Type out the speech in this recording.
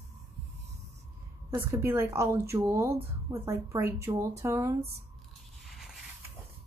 This could be like all jeweled with like bright jewel tones.